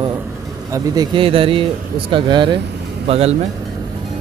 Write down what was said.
अभी देखिए इधर ही उसका घर है बगल में।